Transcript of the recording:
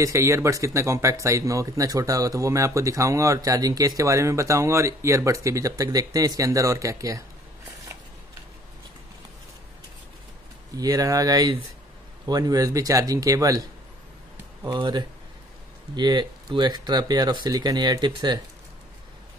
इसका ईयरबड्स कितना compact size में होगा, कितना छोटा होगा, तो वो मैं आपको दिखाऊंगा और चार्जिंग केस के बारे में बताऊंगा और ईयरबड्स के भी। जब तक देखते हैं इसके अंदर और क्या क्या है। ये रहा guys 1 USB charging cable और ये 2 extra pair of silicone ear tips है।